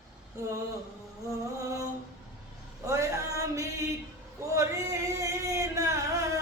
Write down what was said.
ও ওই আমি করি না।